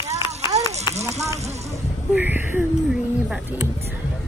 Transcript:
We're hungry, about to eat.